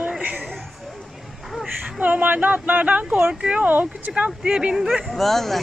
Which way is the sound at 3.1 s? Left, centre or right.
Right.